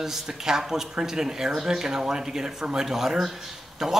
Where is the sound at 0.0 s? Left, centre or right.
Centre.